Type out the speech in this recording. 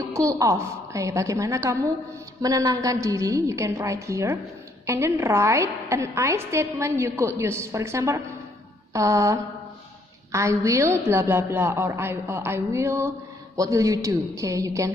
Cool off. Okay, bagaimana kamu menenangkan diri? You can write here. And then write an I statement you could use. For example, I will blah blah blah, or I will, what will you do? Okay, you can.